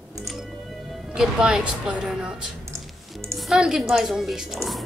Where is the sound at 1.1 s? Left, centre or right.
Centre.